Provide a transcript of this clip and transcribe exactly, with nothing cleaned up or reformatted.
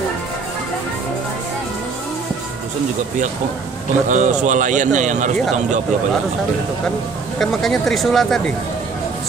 Terusan juga pihak peng, peng, uh, swalayannya yang harus iya, bertanggung jawab ya Pak. Harus, harus itu kan, kan makanya Trisula tadi.